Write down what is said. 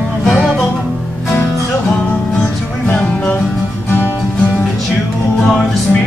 Lovable, so hard to remember that you are the spirit.